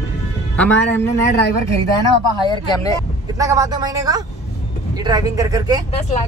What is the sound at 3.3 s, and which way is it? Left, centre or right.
Speech, centre.